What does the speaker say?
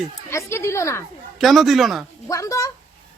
আজকে দিল না। কেন দিল না? বন্ধ।